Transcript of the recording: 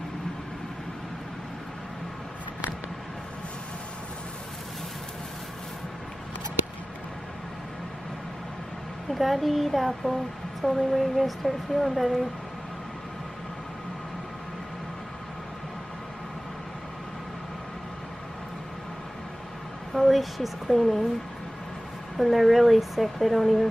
You got to eat, Apple. It's the only way you're going to start feeling better. Well, at least she's cleaning. When they're really sick, they don't even